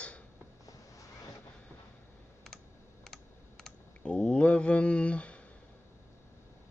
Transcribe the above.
11.